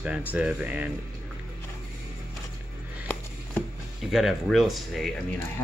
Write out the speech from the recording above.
Expensive, and you got to have real estate. I mean, I